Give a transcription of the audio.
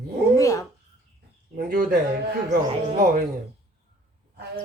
ผัวเมีย มันอยู่ได้คือเก่าเว้าให้หยัง